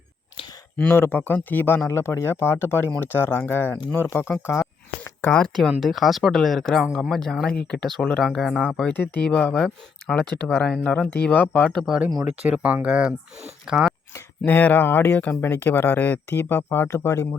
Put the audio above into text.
இன்னொரு பக்கம் தீபா நல்லபடியாக பாட்டு பாடி முடிச்சிடுறாங்க. இன்னொரு பக்கம் கார்த்தி வந்து ஹாஸ்பிட்டலில் இருக்கிற அவங்க அம்மா ஜானகி கிட்ட சொல்லுறாங்க, நான் போயிட்டு தீபாவை அழைச்சிட்டு வரேன், இந்நேரம் தீபா பாட்டு பாடி முடிச்சிருப்பாங்க. நேராக ஆடியோ கம்பெனிக்கு வராரு. தீபா பாட்டு பாடி.